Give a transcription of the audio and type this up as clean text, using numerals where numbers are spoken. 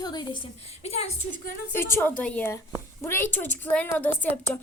Odayı değiştirdim. Bir tanesi çocukların odası. Üç odayı. Burayı çocukların odası yapacağım.